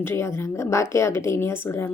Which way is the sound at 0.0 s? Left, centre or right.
Left.